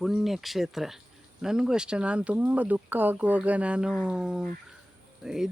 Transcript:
ಪುಣ್ಯಕ್ಷೇತ್ರ. ನನಗೂ ಅಷ್ಟೇ, ನಾನು ತುಂಬ ದುಃಖ ಆಗುವಾಗ ನಾನು.